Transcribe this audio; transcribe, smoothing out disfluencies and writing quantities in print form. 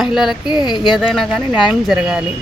మహిళలకి ఏదైనా కానీ న్యాయం జరగాలి.